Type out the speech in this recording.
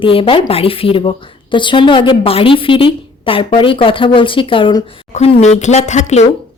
দিয়ে এবার বাড়ি ফিরবো। তো চলো আগে বাড়ি ফিরি, তারপরেই কথা বলছি, কারণ এখন মেঘলা থাকলেও।